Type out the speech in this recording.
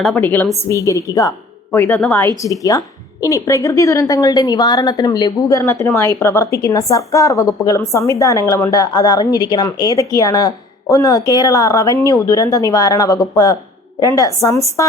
നടപടികളും സ്വീകരിക്കുക. അപ്പോൾ ഇതൊന്ന് വായിച്ചിരിക്കുക. ഇനി പ്രകൃതി ദുരന്തങ്ങളുടെ നിവാരണത്തിനും ലഘൂകരണത്തിനുമായി പ്രവർത്തിക്കുന്ന സർക്കാർ വകുപ്പുകളും സംവിധാനങ്ങളുമുണ്ട്. അത് അറിഞ്ഞിരിക്കണം. ഏതൊക്കെയാണ്? ഒന്ന്, കേരള റവന്യൂ ദുരന്ത നിവാരണ വകുപ്പ്. രണ്ട്, സംസ്ഥാന